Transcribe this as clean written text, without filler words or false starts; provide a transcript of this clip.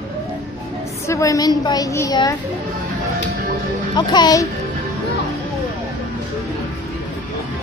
Swimming by here. Okay.